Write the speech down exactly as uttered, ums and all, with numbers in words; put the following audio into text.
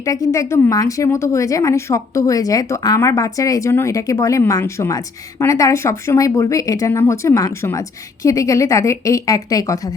এটা কিন্তু একদম মাংসের মতো হয়ে যায়, মানে শক্ত হয়ে যায়। তো আমার বাচ্চারা এই জন্য এটাকে বলে মাংস মাছ, মানে তারা সবসময় বলবে এটার নাম হচ্ছে মাংস মাছ। খেতে গেলে তাদের এই একটাই কথা।